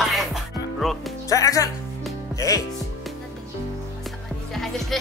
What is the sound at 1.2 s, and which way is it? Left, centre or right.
Speech, left.